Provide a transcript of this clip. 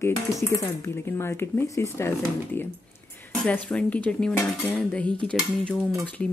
किसी के साथ भी, लेकिन मार्केट में इसी स्टाइल से मिलती है। रेस्टोरेंट की चटनी बनाते हैं, दही की चटनी जो मोस्टली।